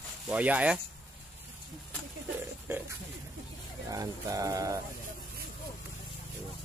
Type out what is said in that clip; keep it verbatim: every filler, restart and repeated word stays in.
Boyak ya. Mantap.